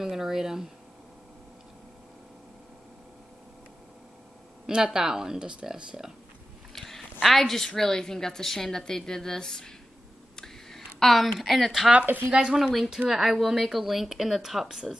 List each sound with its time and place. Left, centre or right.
0.0 s speech: centre
4.6 s speech: centre
6.7 s quack: centre
7.2 s a woman's voice: centre
10.3 s a sound: centre
12.3 s speech: centre
12.7 s speech: centre